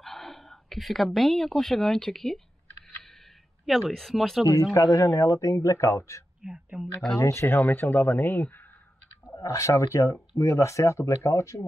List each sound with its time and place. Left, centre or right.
0.0 s speech: centre
3.6 s speech: centre
4.7 s speech: left
6.4 s speech: centre
7.2 s speech: left
7.4 s speech: left
9.4 s speech: left